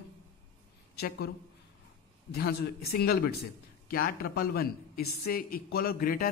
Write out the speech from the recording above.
Check करो ध्यान से, सिंगल बिट से क्या 111 इससे इक्वल और ग्रेटर।